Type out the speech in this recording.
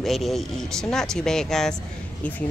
$2.88 each. So not too bad, guys. If you